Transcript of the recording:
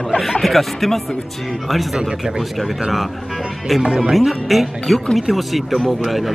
てか知ってます？うちアリサさんとの結婚式あげたら、もうみんなよく見てほしいって思うぐらい。